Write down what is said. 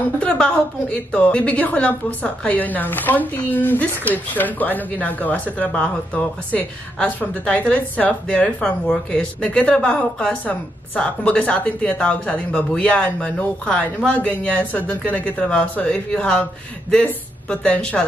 Ang trabaho pong ito, bibigyan ko lang po sa kayo ng konting description kung anong ginagawa sa trabaho to. Kasi as from the title itself, dairy farm workers, nagkatrabaho ka sa kumbaga sa ating tinatawag sa ating babuyan, manukan, yung mga ganyan. So, doon ka nagkatrabaho. So, if you have this potential.